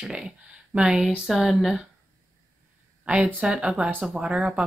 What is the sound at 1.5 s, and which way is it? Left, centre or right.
Speech, centre.